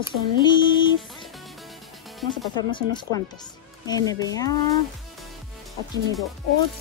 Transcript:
Son Leaf. Vamos a pasarnos unos cuantos. NBA. Aquí miro otro.